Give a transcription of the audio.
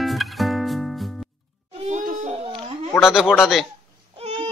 ফোটা দে, ফোটা দে।